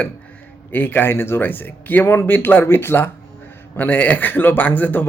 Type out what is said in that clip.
এই কাহিনী জোড়াইছে। কেমন বিটলার বিটলা, মানে এক হলো বাংছে তো।